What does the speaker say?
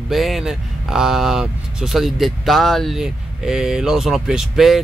Bene, sono stati dettagli, loro sono più esperti.